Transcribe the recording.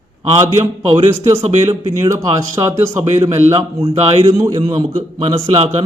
ആദ്യം പൗരസ്ത്യ സഭയിലും പിന്നീട് പാശ്ചാത്യ സഭയിലുമെല്ലാം ഉണ്ടായിരുന്നു എന്ന് നമുക്ക് മനസ്സിലാക്കാൻ.